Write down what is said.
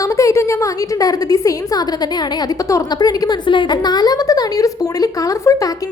മൂന്നാമത്തെ ഐറ്റം ഞാൻ വാങ്ങിയിട്ടുണ്ടായിരുന്നത് ഈ സെയിം സാധനം തന്നെയാണ്. അതിപ്പോ തുറന്നപ്പോഴെനിക്ക് മനസ്സിലായത്. നാലാമത്തതാണ് ഈ ഒരു സ്പൂണിൽ കളർഫുൾ പാക്കിംഗ്.